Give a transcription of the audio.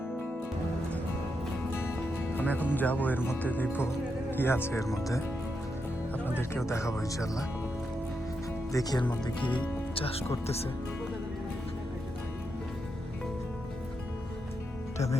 আমি এখন যাব এর মধ্যে, দেখবো কি আছে এর মধ্যে, আপনাদেরকেও দেখাবো ইনশাল্লাহ। দেখি এর মধ্যে কি চাষ করতেছে। এটা আমি।